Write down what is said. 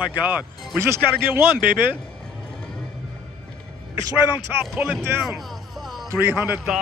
My God. We just got to get one, baby. It's right on top. Pull it down. $300.